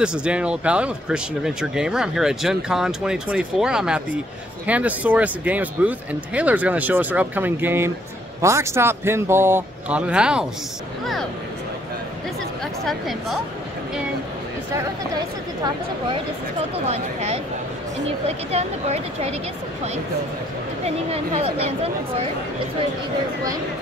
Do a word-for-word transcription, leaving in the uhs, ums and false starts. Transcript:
This is Daniel LaPalle with Christian Adventure Gamer. I'm here at Gen Con twenty twenty-four. I'm at the Pandasaurus Games booth, and Taylor's gonna show us their upcoming game, Box Top Pinball Haunted House. Hello. This is Box Top Pinball, and you start with the dice at the top of the board. This is called the launch pad, and you flick it down the board to try to get some points. Depending on how it lands on the board, it's worth either one